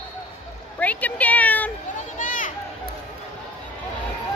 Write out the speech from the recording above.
Break him down.